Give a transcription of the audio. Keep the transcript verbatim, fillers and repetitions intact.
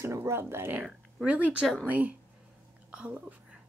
I'm gonna rub that in really gently all over.